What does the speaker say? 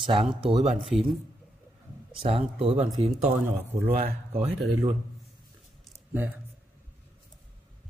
Sáng tối bàn phím, sáng tối bàn phím, to nhỏ của loa có hết ở đây luôn. Đây.